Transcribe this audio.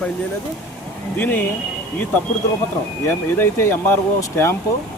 File చేయలేదు. దీని ఈ తప్పుడు ధృవపత్రం ఏదైతే ఎంఆర్ఓ స్టాంపు